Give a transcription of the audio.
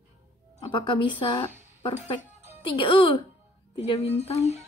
Apakah bisa perfect? 3 bintang.